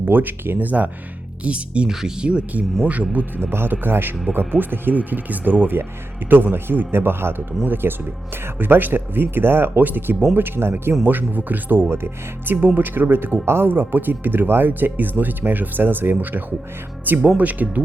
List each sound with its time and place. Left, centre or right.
0.0 s speech: right
0.6 s speech: right
1.5 s speech: right
1.9 s speech: centre
2.8 s speech: right
3.3 s speech: right
5.7 s speech: right
6.3 s speech: right
7.6 s speech: right
11.0 s speech: right
12.5 s speech: right
13.4 s speech: right
13.7 s speech: right
17.3 s speech: right